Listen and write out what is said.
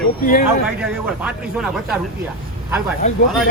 આવ ગાઈડા વ્યવહાર 3500 ના 50 રૂપિયા. હાલ ભાઈ.